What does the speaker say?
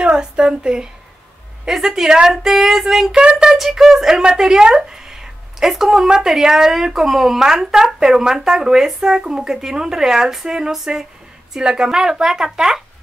Bastante. Es de tirantes, me encanta, chicos. El material es como un material como manta, pero manta gruesa, como que tiene un realce, no sé si la cámara lo pueda captar.